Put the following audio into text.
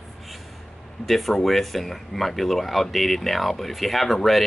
differ with and might be a little outdated now, but if you haven't read